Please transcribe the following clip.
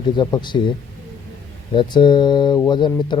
पक्षी आहे. याचं वजन मित्र.